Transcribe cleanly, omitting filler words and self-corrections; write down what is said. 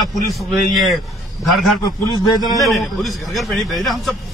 Police ये घर घर पे पुलिस भेज रहे हैं? नहीं, पुलिस घर घर पे नहीं भेज रहे हम सब।